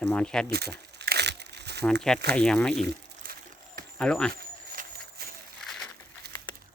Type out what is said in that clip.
Small Cat ดีกว่า Small Cat ถ้ายังไม่อิ่ม เอาลูกอ่ะ